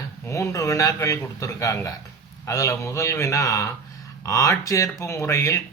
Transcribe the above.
3 வினாக்கள் கொடுத்துருக்காங்க. அதில் முதல் வினா, ஆட்சேர்ப்பு முறையில்